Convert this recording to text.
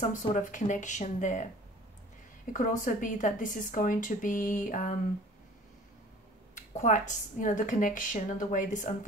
Some sort of connection there. It could also be that this is going to be quite, you know, the connection and the way this unfolds.